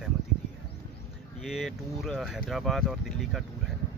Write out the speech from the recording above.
सहमति दी है। ये टूर हैदराबाद और दिल्ली का टूर है।